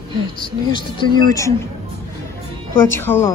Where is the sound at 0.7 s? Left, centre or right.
Centre.